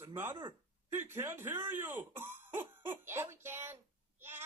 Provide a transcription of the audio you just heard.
Matter. He can't hear you. Yeah, we can. Yeah.